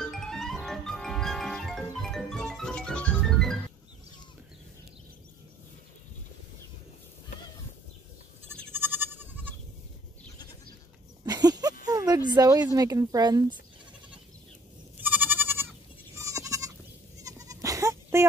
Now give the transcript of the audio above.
Look, Zoe's making friends. They